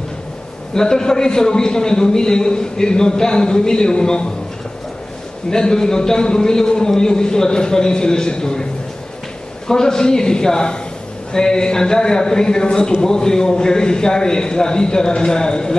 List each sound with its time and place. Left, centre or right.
0.7 s a man's voice: centre
5.5 s a man's voice: centre
9.7 s a man's voice: centre